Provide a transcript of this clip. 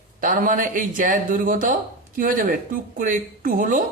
তার মানে এই জ্যায়ের দৈর্ঘ্যটা কি হয়ে যাবে? টুক করে একটু হলো।